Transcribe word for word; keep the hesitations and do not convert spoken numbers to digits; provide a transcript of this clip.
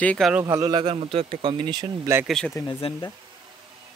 যে কারো ভালো লাগার মতো একটা কম্বিনেশন, ব্ল্যাকের সাথে ম্যাজেন্ডা।